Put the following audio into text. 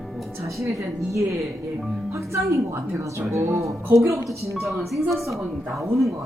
자신에 대한 이해의 확장인 것 같아가지고 거기로부터 진정한 생산성은 나오는 것.